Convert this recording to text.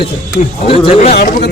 ಜಗಳ ಆಡ್ಬೇಕಂತ.